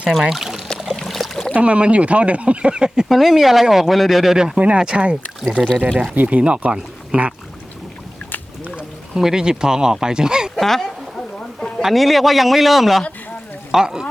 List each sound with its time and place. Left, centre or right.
0.2 s speech: centre
0.9 s a sound: centre
1.5 s speech: centre
3.1 s speech: centre
5.6 s speech: centre
6.0 s speech: right
9.1 s speech: centre
10.5 s speech: centre